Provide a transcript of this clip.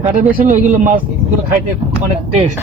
কাটা বেশি হলে ওইগুলো মাছগুলো খাইতে অনেক টেস্ট।